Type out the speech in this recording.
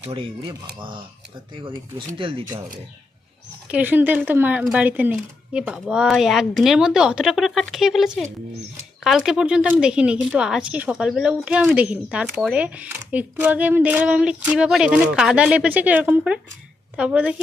তোরে ওরে বাবা, কোথা থেকে ওদের কেরোসিন তেল দিতে হবে। কেরোসিন তেল তো বাড়িতে নেই। এ বাবা, একদিনের মধ্যে অতটা করে কাঠ খেয়ে ফেলেছে। কালকে পর্যন্ত আমি দেখিনি, কিন্তু আজকে সকালবেলা উঠে আমি দেখিনি। তারপরে একটু আগে আমি দেখলাম, আমি বলি, কী ব্যাপার এখানে কাদা লেপেছে কি এরকম করে? তারপরে দেখি।